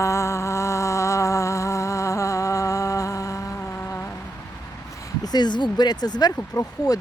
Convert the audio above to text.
І цей звук береться зверху, проходить.